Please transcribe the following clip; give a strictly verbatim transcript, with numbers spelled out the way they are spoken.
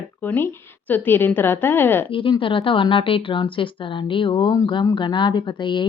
కట్టుకొని సో తీరిన తర్వాత తీరిన తర్వాత one not eight rounds వేస్తారండి. ఓం గం గణాధిపతయే.